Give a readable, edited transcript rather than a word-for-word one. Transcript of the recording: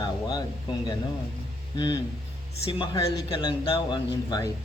Tawag kung ganon. Si Maharlika lang daw ang invited.